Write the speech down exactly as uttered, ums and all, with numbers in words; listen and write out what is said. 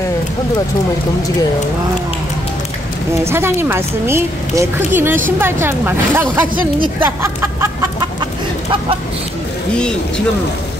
네, 선두가 좋으면 이렇게 움직여요. 예, 사장님 말씀이 예, 크기는 신발장만 하다고 하십니다. 이 지금.